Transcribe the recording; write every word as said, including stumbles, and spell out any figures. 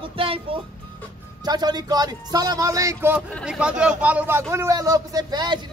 Tempo. Tchau, tchau, Nicole, Salam Aleikum. E quando eu falo o bagulho é louco, cê pede.